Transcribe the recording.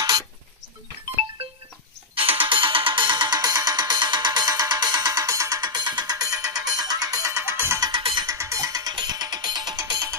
(no speech)